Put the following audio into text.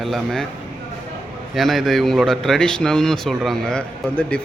எல்லாமே. ஏன்னா இது இவங்களோட ட்ரெடிஷ்னல்னு சொல்கிறாங்க. வந்து.